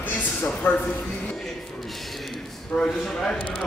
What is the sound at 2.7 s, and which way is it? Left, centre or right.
Speech, centre.